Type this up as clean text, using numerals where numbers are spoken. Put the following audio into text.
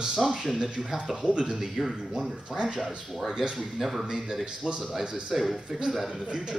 Assumption that you have to hold it in the year you won your franchise for. I guess we've never made that explicit. As I say, we'll fix that in the future.